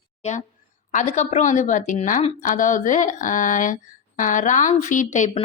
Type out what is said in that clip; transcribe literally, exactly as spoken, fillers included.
அதுக்கப்புறம் வந்து பார்த்திங்கன்னா, அதாவது wrong feet type.